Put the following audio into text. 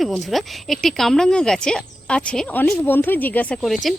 বন্ধুরা, একটি কামরাঙা গাছে আছে, অনেক বন্ধুই জিজ্ঞাসা করেছেন।